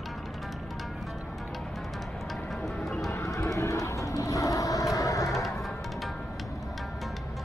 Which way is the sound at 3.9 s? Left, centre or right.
Left.